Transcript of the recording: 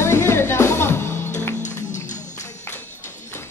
Let me hear it now. Come on.